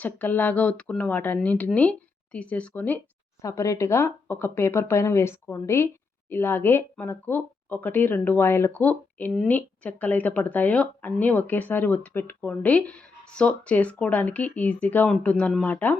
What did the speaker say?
చెక్కల్లాగా ఒత్తుకున్న వాటన్నింటినీ తీసేసుకొని సపరేట్గా ఒక పేపర్ పైన వేసుకోండి. ఇలాగే మనకు 1-2 వాయలకు ఎన్ని చెక్కలు అయితే పడతాయో అన్నీ ఒకేసారి ఒత్తి పెట్టుకోండి. సో చేసుకోవడానికి ఈజీగా ఉంటుందన్నమాట.